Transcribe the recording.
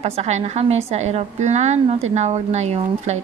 Pasakay na kami sa eroplano. Tinawag na yung flight.